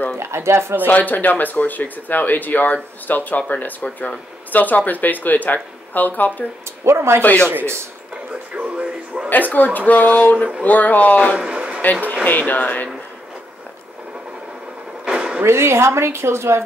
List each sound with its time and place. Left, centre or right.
0.2 s a woman's voice: right
0.8 s speech: left
3.8 s speech: left
4.5 s speech: left
6.8 s speech: right
8.6 s music: right
9.3 s speech: left
11.3 s a sound: centre
12.3 s speech: left
15.1 s a sound: right
15.4 s a woman's voice: right